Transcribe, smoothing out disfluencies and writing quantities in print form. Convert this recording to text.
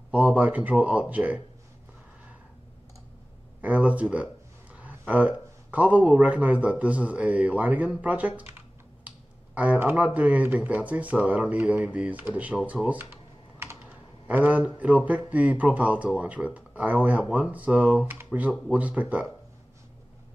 Followed by Control-Alt-J. And let's do that. Calva will recognize that this is a Leiningen project. And I'm not doing anything fancy, so I don't need any of these additional tools. And then it'll pick the profile to launch with. I only have one, so we'll just pick that.